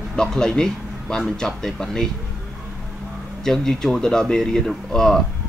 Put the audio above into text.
ដ៏ខ្លីនេះបានបញ្ចប់តែប៉ុណ្នេះ។ អញ្ចឹងយើងចូលទៅដល់មេរៀន។